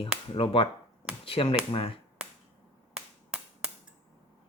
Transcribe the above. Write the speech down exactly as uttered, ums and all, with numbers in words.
Robot เชื่อมเหล็กมา